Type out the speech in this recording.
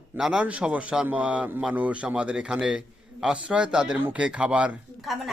নানান সমস্যার মানুষ আমাদের এখানে আশ্রয়, তাদের মুখে খাবার।